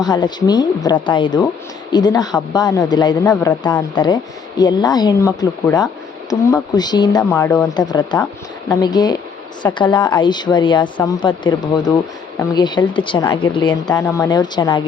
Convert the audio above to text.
ಮಹಾಲಕ್ಷ್ಮಿ ವ್ರತ ಇದು. ಇದನ್ನು ಹಬ್ಬ ಅನ್ನೋದಿಲ್ಲ, ಇದನ್ನು ವ್ರತ ಅಂತಾರೆ. ಎಲ್ಲ ಹೆಣ್ಮಕ್ಳು ಕೂಡ ತುಂಬ ಖುಷಿಯಿಂದ ಮಾಡುವಂಥ ವ್ರತ. ನಮಗೆ ಸಕಲ ಐಶ್ವರ್ಯ ಸಂಪತ್ತಿರಬಹುದು, ನಮಗೆ ಹೆಲ್ತ್ ಚೆನ್ನಾಗಿರಲಿ ಅಂತ, ನಮ್ಮ ಮನೆಯವ್ರು ಚೆನ್ನಾಗಿ.